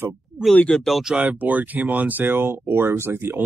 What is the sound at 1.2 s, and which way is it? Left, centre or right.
Speech, right.